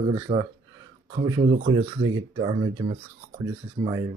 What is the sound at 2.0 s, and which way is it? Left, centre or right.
Speech, right.